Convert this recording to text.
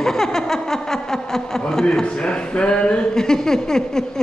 Rodrigo, você é fera, hein?